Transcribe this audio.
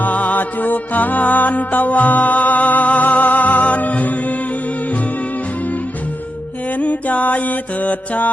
จูบทานตะวัน เห็นใจเถิดช